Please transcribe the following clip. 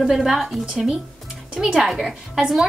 Bit about you, Timmy. Timmy Tiger has more